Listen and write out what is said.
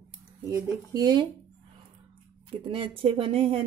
ये देखिए कितने अच्छे बने हैं।